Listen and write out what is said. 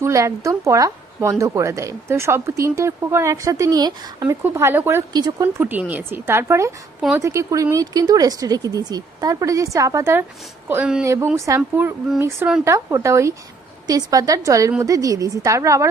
চুল একদম পড়া বন্ধ করে দেয়। তো সব তিনটে উপকরণ একসাথে নিয়ে আমি খুব ভালো করে কিছুক্ষণ ফুটিয়ে নিয়েছি। তারপরে 15 থেকে 20 মিনিট কিন্তু রেস্টে রেখে দিয়েছি। তারপরে যে চা পাতার এবং শ্যাম্পুর মিশ্রণটা ওটা ওই তেজপাতার জলের মধ্যে দিয়ে দিয়েছি। তারপর আবার।